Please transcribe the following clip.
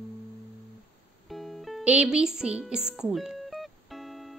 ABC School.